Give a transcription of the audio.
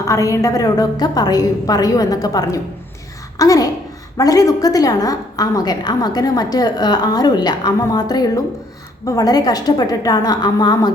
അറിയേണ്ടവരോടൊക്കെ പറയൂ എന്നൊക്കെ പറഞ്ഞു. അങ്ങനെ വളരെ ദുഃഖത്തിലാണ് ആ മകൻ. ആ മകന് മറ്റ് ആരുമില്ല, അമ്മ മാത്രമേ ഉള്ളൂ. അപ്പോൾ വളരെ കഷ്ടപ്പെട്ടിട്ടാണ് അമ്മ ആ